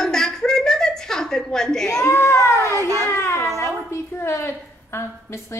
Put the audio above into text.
Come back for another topic one day. Yeah, that would be good. Miss Lynn.